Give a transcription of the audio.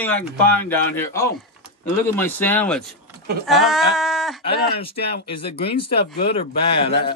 I can find down here. Oh, and look at my sandwich. I don't understand. Is the green stuff good or bad?